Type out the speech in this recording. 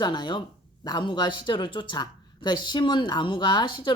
나무가 시절을 쫓아. 그러니까 심은 나무가 시절.